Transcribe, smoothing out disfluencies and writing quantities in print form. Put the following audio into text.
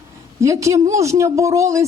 Які мужньо боролися.